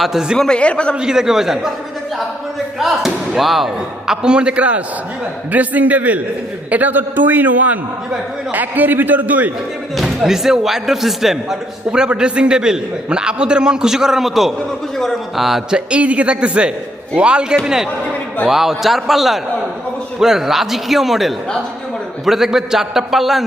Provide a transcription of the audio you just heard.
আচ্ছা জীবন ভাই, এর পাশাপাশি কি দেখবে ভাইজান? পাশাপাশি দেখছি আপুমনিদের ক্রাশ। ওয়াও, আপু মনে ক্রাশ। জি ভাই। ড্রেসিং টেবিল, এটা তো 2 ইন 1। জি ভাই, 2 in 1। একের ভিতর দুই। একের ভিতর দুই ভাই। নিচে ওয়ার্ডরোব সিস্টেম, উপরে আবার ড্রেসিং টেবিল, মানে আপুদের মন খুশি করার মতো। খুশি করার মতো। আচ্ছা, এইদিকে থাকতেছে ওয়াল ক্যাবিনেট। ওয়াও, চার পাল্লার, পুরো রাজকীয় মডেল। রাজকীয় মডেল। উপরে দেখবে চারটা পাল্লা।